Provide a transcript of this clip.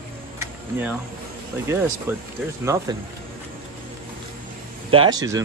You know, like this, but there's nothing. Dash is in.